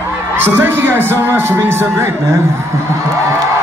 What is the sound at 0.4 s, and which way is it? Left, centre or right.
A man's voice, right.